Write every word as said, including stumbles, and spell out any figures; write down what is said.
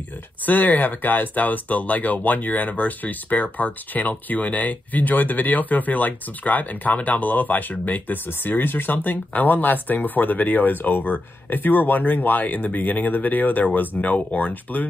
Good. So there you have it, guys. That was the LEGO one year anniversary spare parts channel Q and A. If you enjoyed the video, feel free to like and subscribe and comment down below if I should make this a series or something. And one last thing before the video is over. If you were wondering why in the beginning of the video there was no orange balloon,